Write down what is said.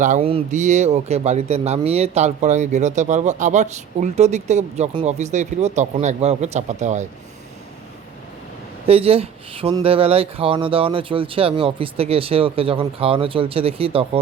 Round দিয়ে ওকে বাড়িতে নামিয়ে তারপর আমি বেরোতে পারবো। আবার উল্টো দিক থেকে যখন অফিস থেকে ফিরবো তখন একবার ওকে চাপাতে হয়। এই যে সন্ধেবেলায় খাওয়ানো দাওয়ানো চলছে, আমি অফিস থেকে এসে ওকে যখন খাওয়ানো চলছে দেখি তখন।